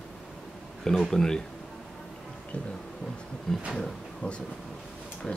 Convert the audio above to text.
Cannot open already. 这个 close.